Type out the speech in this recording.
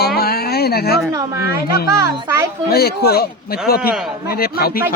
อไม้นะครับ ต้มหน่อไม้แล้วก็สายฟืน ไม่ได้คั่วไม่คั่วพริกไม่ได้เผาพริก